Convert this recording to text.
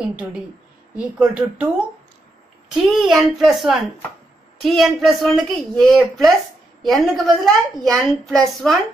Into d equal to 2 Tn plus 1. Tn plus 1க்கு a plus nக்கு பதிலாக n plus 1.